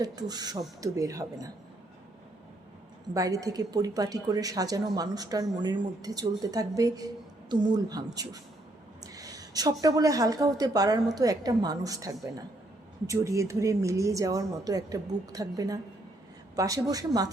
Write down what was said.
Two শব্দ বের হবে না। বাইরে থেকে পরিপাটি করে সাজানো মানুষটার মনের মধ্যে চলতে থাকবে তুমুল ভাঙচুর। সবটা বলে হালকা হতে পারার মতো একটা মানুষ থাকবে না, জড়িয়ে ধরে মিলিয়ে যাওয়ার মতো একটা বুক থাকবে না, পাশে বসে মাথা।